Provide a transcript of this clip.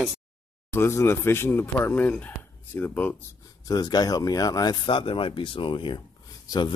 So this is in the fishing department. See the boats. So this guy helped me out, and I thought there might be some over here. So.